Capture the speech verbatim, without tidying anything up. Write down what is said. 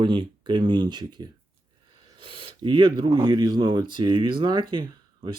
Камінчики. І є другий різновид цієї відзнаки. Ось.